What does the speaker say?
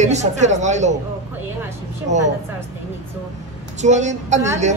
Ni sat kher a ngai lo. Aw, khaw engah hrim hrim khan a charge thei nih chu. Chuanin a nih leh.